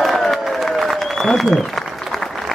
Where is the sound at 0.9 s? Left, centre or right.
Centre.